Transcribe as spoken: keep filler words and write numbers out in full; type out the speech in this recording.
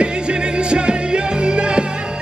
이제는 잘렸나.